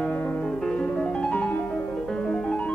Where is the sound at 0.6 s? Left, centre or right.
Centre.